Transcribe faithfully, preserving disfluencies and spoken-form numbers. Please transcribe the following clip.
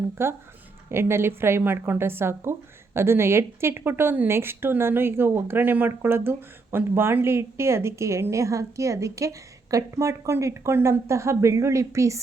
ತನಕ ಎಣ್ಣೆಲಿ ಫ್ರೈ ಮಾಡಿಕೊಂಡ್ರೆ ಸಾಕು. ಅದನ್ನು ಎತ್ತಿಟ್ಬಿಟ್ಟು ನೆಕ್ಸ್ಟು ನಾನು ಈಗ ಒಗ್ಗರಣೆ ಮಾಡ್ಕೊಳ್ಳೋದು. ಒಂದು ಬಾಣಲಿ ಇಟ್ಟು ಅದಕ್ಕೆ ಎಣ್ಣೆ ಹಾಕಿ, ಅದಕ್ಕೆ ಕಟ್ ಮಾಡ್ಕೊಂಡು ಇಟ್ಕೊಂಡಂತಹ ಬೆಳ್ಳುಳ್ಳಿ ಪೀಸ್.